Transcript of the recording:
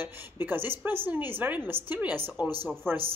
because this person is very mysterious also for